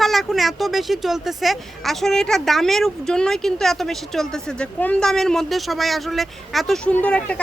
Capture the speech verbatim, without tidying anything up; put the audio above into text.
এখন এত বেশি চলতেছে, আসলে এটা দামের জন্যই কিন্তু এত বেশি চলতেছে যে কম দামের মধ্যে সবাই আসলে এত সুন্দর একটা।